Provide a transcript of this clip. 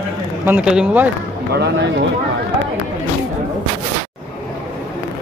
बंद करिए मोबाइल। बड़ा नहीं बहुत।